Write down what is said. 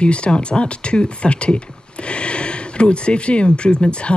Starts at 2:30. Road safety improvements.